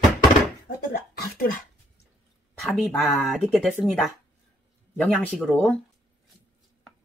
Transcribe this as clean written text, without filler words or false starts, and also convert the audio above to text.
아 뜨거라, 아 뜨거라. 밥이 맛있게 됐습니다. 영양식으로.